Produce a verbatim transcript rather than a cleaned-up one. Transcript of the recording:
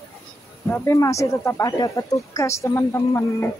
Tapi masih tetap ada petugas teman-teman.